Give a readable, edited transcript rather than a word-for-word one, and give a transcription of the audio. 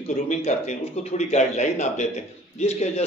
Grooming करते हैं, उसको थोड़ी गाइडलाइन आप देते हैं, जिसकी वजह।